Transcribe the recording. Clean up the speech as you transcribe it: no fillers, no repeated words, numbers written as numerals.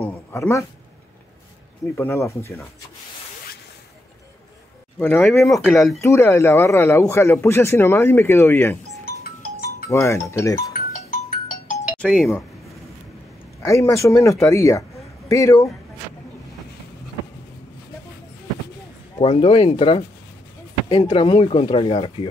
armar y ponerla a funcionar. Bueno, ahí vemos que la altura de la barra de la aguja lo puse así nomás y me quedó bien. Bueno, teléfono. Seguimos. Ahí más o menos estaría, pero cuando entra, entra muy contra el garfio.